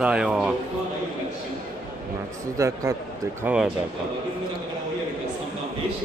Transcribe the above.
だよ。松田勝って川田勝って。